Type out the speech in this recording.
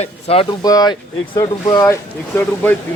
60 रुपये, 61 रुपये, 61 रुपये.